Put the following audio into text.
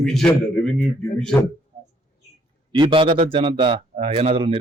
Division, revenue division. ಈ ಭಾಗದ ಜನದ ಏನಾದ್ರು.